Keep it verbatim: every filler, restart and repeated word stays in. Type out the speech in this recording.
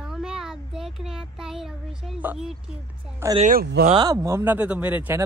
मैं आप देख रहे हैं ताहिर official YouTube channel. अरे वाह मोमना ते तो मेरे चैनल।